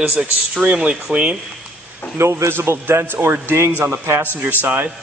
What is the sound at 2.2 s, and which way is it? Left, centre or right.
A man's voice, right.